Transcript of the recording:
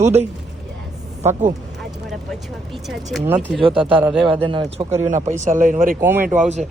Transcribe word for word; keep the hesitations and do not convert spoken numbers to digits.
તું દઈ પાક્કું? આજ મારા પછવા પીછા છે. નથી જોતા તારા, રેવા દેના. છોકરીઓના પૈસા લઈને વળી કોમેન્ટો આવશે.